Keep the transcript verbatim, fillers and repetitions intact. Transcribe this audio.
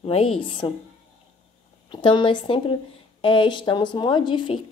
Não é isso? Então, nós sempre é, estamos modificando.